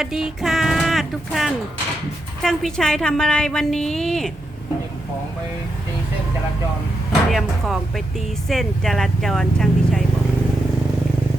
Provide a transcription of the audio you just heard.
สดีค่ะทุกท่าน ช่างพิชัยทำอะไรวันนี้ เก็บของไปตีเส้นจราจร เตรียมของไปตีเส้นจราจรช่างพิชัยบอก